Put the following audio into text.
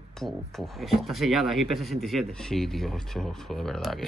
Está sellada, es IP67. Sí, tío, esto de verdad que...